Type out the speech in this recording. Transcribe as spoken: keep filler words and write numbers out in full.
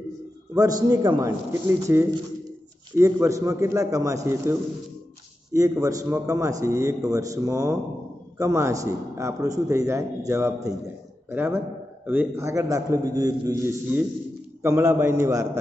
વર્ષની કમાણી કેટલી છે? એક વર્ષમાં કેટલા કમાશે? તો એક વર્ષમાં કમાશે, એક વર્ષમાં કમાશે. આપણો શું થઈ જાય? જવાબ થઈ જાય, બરાબર. હવે આગળ દાખલો બીજો એક જોઈએ છીએ, કમલાબાઈની વાર્તા.